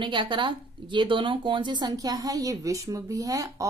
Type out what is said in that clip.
हमने क्या करा, ये दोनों कौन सी संख्या है, ये विषम भी है।